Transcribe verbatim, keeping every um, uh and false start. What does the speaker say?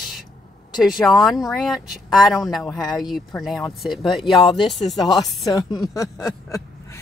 Tejon Ranch. I don't know how you pronounce it, but y'all, this is awesome.